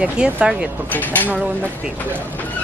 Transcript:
Aquí de Target, porque ya no lo voy a invertir.